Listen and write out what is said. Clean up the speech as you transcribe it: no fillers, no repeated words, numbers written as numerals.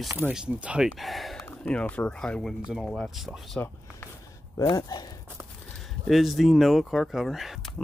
It's nice and tight, you know, for high winds and all that stuff. So that is the Noah car cover.